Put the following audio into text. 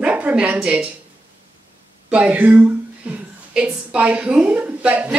Reprimanded. By who? It's by whom, but